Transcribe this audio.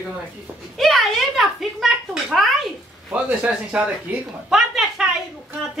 E aí, meu filho, como é que tu vai? Pode deixar essa enxada aqui, comadre? Pode deixar aí no canto.